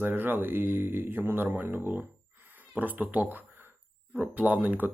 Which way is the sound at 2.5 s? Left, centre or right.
Right.